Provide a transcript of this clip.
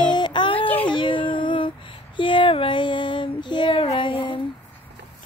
Are you? Here I am, here I am.